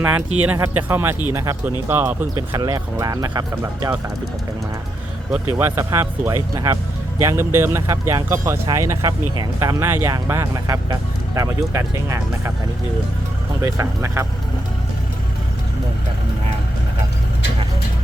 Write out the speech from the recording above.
นานทีนะครับจะเข้ามาทีนะครับ ตัวนี้ก็เพิ่งเป็นคันแรกของร้านนะครับสำหรับเจ้า 36 แรงม้ารถถือว่าสภาพสวยนะครับ ยางเดิมๆนะครับ ยางก็พอใช้นะครับ มีแหงตามหน้ายางบ้างนะครับก็ตามอายุการใช้งานนะครับ อันนี้คือห้องโดยสารนะครับ ชั่วโมงการทำงานนะครับอ่ะ